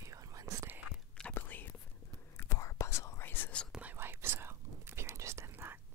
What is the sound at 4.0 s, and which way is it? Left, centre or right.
Whispering, right.